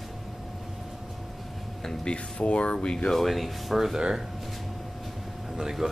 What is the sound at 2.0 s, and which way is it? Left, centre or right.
Speech, left.